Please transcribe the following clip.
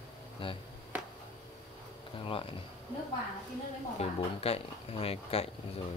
Đây, các loại này. Nước vàng, cái nước lấy màu vàng. Từ 4 cạnh, 2 cạnh rồi.